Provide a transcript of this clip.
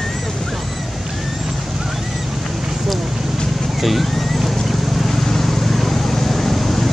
Sí.